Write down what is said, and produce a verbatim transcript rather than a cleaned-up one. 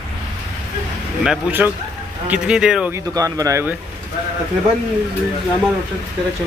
मैं पूछ रहा हूँ, कितनी देर होगी दुकान बनाए हुए? तकरीबन हमारा होटल तेरह।